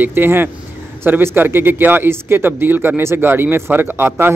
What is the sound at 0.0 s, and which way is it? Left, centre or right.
A man's voice, right.